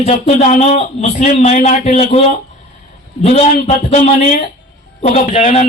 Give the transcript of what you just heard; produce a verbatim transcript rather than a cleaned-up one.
చెప్తున్నాను, ముస్లిం మైనార్టీలకు దుల్హన్ పథకం అని ఒక జగన్.